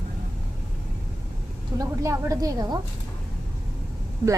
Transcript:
तुला कुठली आवडते का ग?